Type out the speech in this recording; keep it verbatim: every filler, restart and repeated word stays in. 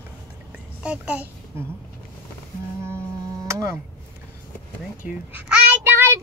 Mm-hmm. Thank you. I.